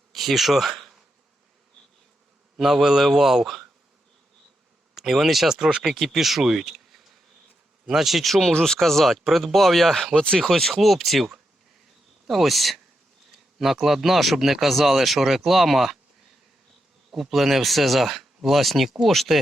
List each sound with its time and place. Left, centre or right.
0.1 s insect: centre
2.6 s speech: centre
4.9 s speech: centre
6.0 s speech: centre
12.3 s speech: centre
17.1 s speech: centre